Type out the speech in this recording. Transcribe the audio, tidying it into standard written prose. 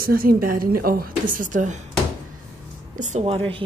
There's nothing bad in it. Oh, this is the water heater.